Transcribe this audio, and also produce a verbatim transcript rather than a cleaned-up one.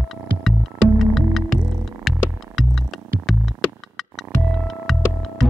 (no speech)